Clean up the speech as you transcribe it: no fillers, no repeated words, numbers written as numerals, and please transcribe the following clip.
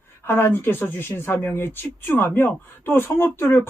하나님께서 주신 사명에 집중하며 또 성읍들을